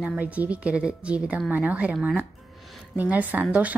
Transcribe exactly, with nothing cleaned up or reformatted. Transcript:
നമ്മൾ ജീവിക്കരുത്. ജീവിതം മനോഹരമാണ്. നിങ്ങൾ സന്തോഷം.